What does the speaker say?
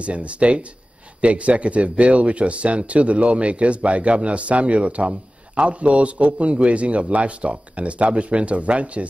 In the state. The executive bill, which was sent to the lawmakers by Governor Samuel Ortom, outlaws open grazing of livestock and establishment of ranches.